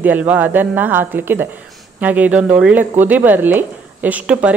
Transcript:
ಇದೆಯಲ್ವಾ, ಅದನ್ನು ಹಾಕಲಿಕ್ಕಿದೆ. ಹಾಗೆ ಇದೊಂದು ಒಳ್ಳೆ ಕುದಿ ಬರಲಿ. ಎಷ್ಟು.